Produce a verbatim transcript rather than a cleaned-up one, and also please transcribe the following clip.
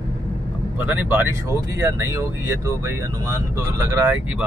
पता नहीं बारिश होगी या नहीं होगी, ये तो भाई अनुमान तो लग रहा है कि।